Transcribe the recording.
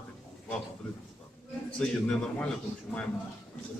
Два або три депутати. Це є ненормально, тому що маємо.